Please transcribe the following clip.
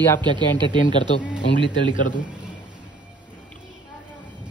आप क्या क्या एंटरटेन करते हो? उंगली टेढ़ी कर दो।